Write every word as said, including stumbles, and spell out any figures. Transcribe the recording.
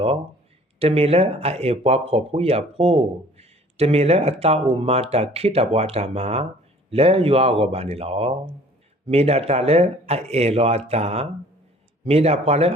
တမေလဲအေပွားဖော်ဖို့ရဖို့တမေလဲအတာအိုမာတာခိတဘွားတာမာလဲရွာကောပါနေလောမေဒါတာလဲအေလောတာမေဒါပွာလဲ။